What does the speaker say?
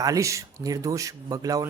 40 નિર્દોષ બગલાઓના.